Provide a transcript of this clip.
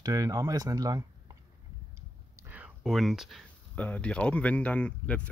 Stellen Ameisen entlang. Und die Raupen, wenn dann letztendlich